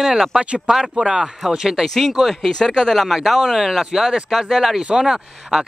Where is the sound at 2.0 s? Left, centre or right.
Centre.